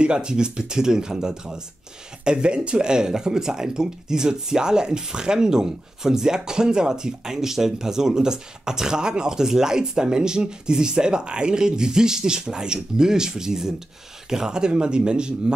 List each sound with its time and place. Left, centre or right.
0.0 s speech: right